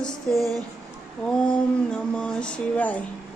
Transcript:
નમસ્તે. ઓમ નમઃ શિવાય.